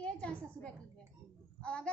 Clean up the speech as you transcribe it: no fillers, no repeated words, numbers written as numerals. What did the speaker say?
है चाहे ससुर की है। और अगर।